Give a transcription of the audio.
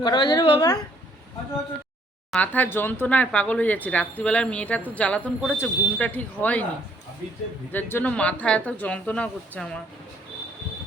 কটা বাজে রে বাবা? মাথার যন্ত্রণায় পাগল হয়ে যাচ্ছে। রাত্রিবেলার মেয়েটা তো জ্বালাতন করেছে, ঘুমটা ঠিক হয়নি, যার জন্য মাথা এত যন্ত্রণা করছে আমার।